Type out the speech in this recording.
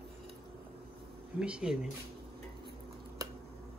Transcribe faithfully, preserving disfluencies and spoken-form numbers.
Let me see it.